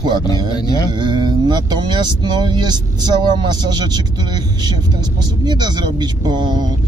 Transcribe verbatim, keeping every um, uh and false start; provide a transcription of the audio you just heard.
Dokładnie. Naprawdę, nie? Natomiast no, jest cała masa rzeczy, których się w ten sposób nie da zrobić, bo